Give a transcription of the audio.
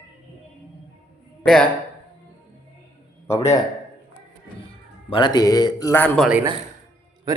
बाबड्या, बाबड्या बाळा, ते लहान बाळ आहे ना.